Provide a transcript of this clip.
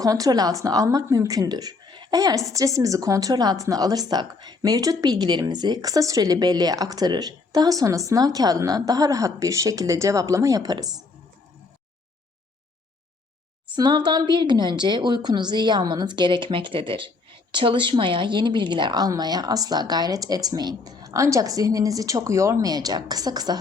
Kontrol altına almak mümkündür. Eğer stresimizi kontrol altına alırsak mevcut bilgilerimizi kısa süreli belleğe aktarır, daha sonra sınav kağıdına daha rahat bir şekilde cevaplama yaparız. Sınavdan bir gün önce uykunuzu iyi almanız gerekmektedir. Çalışmaya, yeni bilgiler almaya asla gayret etmeyin. Ancak zihninizi çok yormayacak kısa kısa